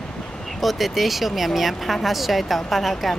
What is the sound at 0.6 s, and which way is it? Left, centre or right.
A child's voice, centre.